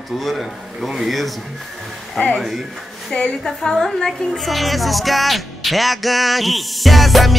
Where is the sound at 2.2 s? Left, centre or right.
Left.